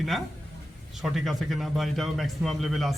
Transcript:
কিনা, সঠিক আছে কিনা, বা এটাও ম্যাক্সিমাম লেভেল আছে।